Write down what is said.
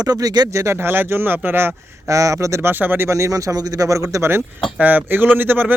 Auto briquette, যেটা ঢালার জন্য আপনারা আপনাদের বাসা বাড়ি বা নির্মাণ সামগ্রীতে ব্যবহার করতে পারেন, এগুলো নিতে পারবেন।